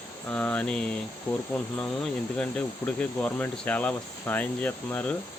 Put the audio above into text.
అని కోరుకుంటున్నాము. ఎందుకంటే ఇప్పటికే గవర్నమెంట్ చాలా సాయం చేస్తున్నారు.